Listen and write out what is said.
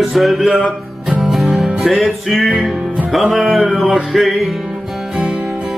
Seul bloc, têtu comme un rocher.